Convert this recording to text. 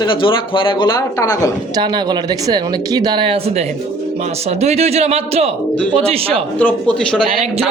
টাকা জোড়া, খয়রা গলা, টানা গলা। টানা গলার দেখছেন মানে কি দাঁড়ায় আছে দেখেন, মাশাআল্লাহ। দুই দুই জোড়া মাত্র 2500। মাত্র 2500 টাকা। আর এক জোড়া।